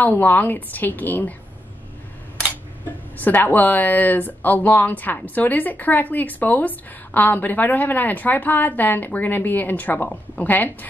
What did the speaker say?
How long it's taking. So that was a long time. So it isn't correctly exposed, but if I don't have it on a tripod, then we're gonna be in trouble, okay?